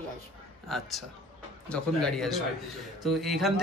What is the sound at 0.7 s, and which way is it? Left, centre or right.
A man's voice, centre.